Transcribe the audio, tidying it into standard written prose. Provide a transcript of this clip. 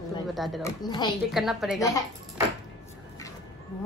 तुम्हें बता दे रहा हूँ। नहीं। ये करना पड़ेगा। नहीं।